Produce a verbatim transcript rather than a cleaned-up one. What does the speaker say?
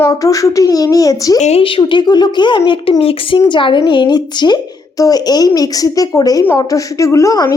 মটরশুঁটি নিয়ে নিয়েছি। এই শুঁটিগুলোকে আমি একটি মিক্সিং জারে নিয়ে নিচ্ছি। তো এই মিক্সিতে করেই মটরশুঁটিগুলো আমি।